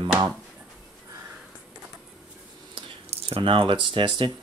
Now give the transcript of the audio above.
Mount. So now let's test it.